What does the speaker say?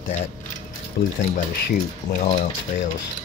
That blue thing by the chute when all else fails.